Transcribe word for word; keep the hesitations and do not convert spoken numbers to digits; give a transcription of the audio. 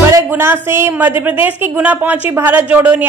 गुना से मध्य प्रदेश के गुना पहुंची भारत जोड़ो।